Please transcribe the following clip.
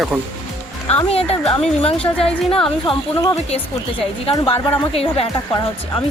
এখন? আমি মীমাংসা চাইছি না, আমি সম্পূর্ণভাবে কেস করতে চাইছি, কারণ বারবার আমাকে এইভাবে অ্যাটাক করা হচ্ছে। আমি